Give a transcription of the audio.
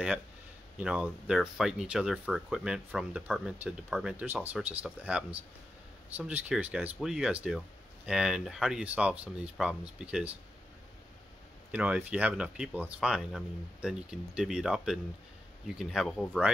They have, you know, they're fighting each other for equipment from department to department. There's all sorts of stuff that happens. So I'm just curious, guys, what do you guys do? And how do you solve some of these problems? Because, you know, if you have enough people, that's fine. I mean, then you can divvy it up and you can have a whole variety.